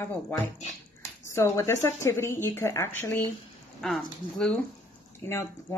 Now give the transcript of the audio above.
Have a white. So with this activity, you could actually glue, you know,